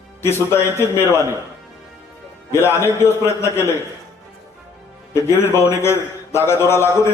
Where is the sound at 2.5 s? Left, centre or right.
Left.